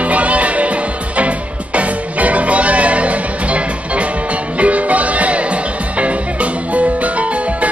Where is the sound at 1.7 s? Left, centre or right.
Right.